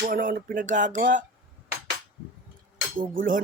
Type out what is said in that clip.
Kung ano-ano pinagagawa. Guguluhan.